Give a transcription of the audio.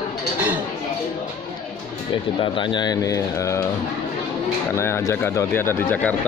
Oke, kita tanya ini karena Jaka Doti ada di Jakarta.